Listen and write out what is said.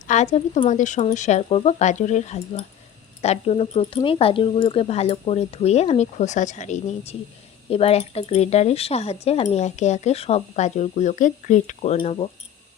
আজ আমি তোমাদের সঙ্গে শেয়ার করব গাজরের হালুয়া। তার জন্য প্রথমেই গাজরগুলোকে ভালো করে ধুয়ে আমি খোসা ছাড়িয়ে নিয়েছি। এবার একটা গ্রেটারের সাহায্যে আমি একে একে সব গাজরগুলোকে গ্রেট করে নেব।